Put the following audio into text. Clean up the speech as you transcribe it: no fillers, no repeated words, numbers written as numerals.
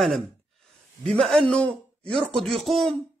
العالم. بما أنه يرقد ويقوم